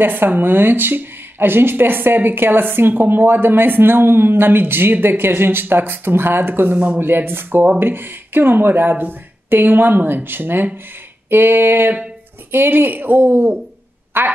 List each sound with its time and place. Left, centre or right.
0.0 s speech: right